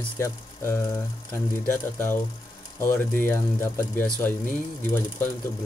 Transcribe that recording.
Setiap kandidat atau awardee yang dapat beasiswa ini diwajibkan untuk